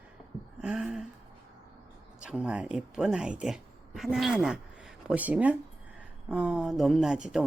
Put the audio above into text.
아, 정말 예쁜 아이들 하나하나 보시면 높낮이도.